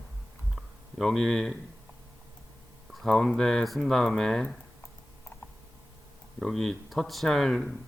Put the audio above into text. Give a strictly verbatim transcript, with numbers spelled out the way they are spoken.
여기 가운데 쓴 다음에 여기 터치할.